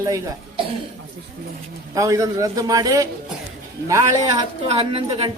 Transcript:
ಈಗ ನಾವು ಇದನ್ನು ರದ್ದು ಮಾಡಿ ನಾಳೆ 10-11 ಗಂಟೆ.